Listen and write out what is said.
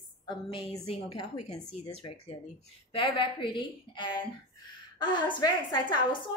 Amazing. Okay, I hope you can see this very clearly. Very, very pretty. And I was very excited. I was so